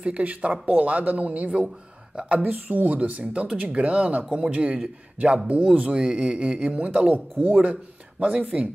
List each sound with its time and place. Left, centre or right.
0.0 s speech: right
2.4 s speech: right
8.2 s speech: right